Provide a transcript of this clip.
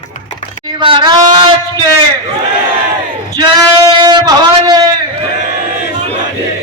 Maharaj के जय Bhavani.